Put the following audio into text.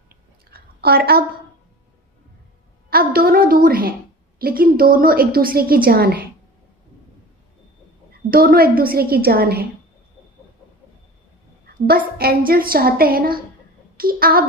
और अब दोनों दूर हैं, लेकिन दोनों एक दूसरे की जान है, दोनों एक दूसरे की जान है। बस एंजल्स चाहते हैं ना कि आप।